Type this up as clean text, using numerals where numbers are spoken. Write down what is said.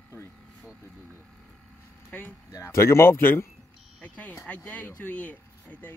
3, 4, 3 bluegill. Okay. Take him off, Kaden. I can't. I dare you to eat. I dare.